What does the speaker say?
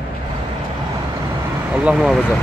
Allah muhafaza.